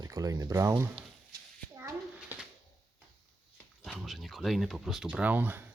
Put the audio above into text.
Kolejny Brown. A może nie kolejny, po prostu Brown.